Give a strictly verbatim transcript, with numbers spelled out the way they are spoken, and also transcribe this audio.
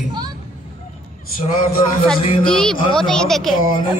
सर्दी बहुत है, ये देखे।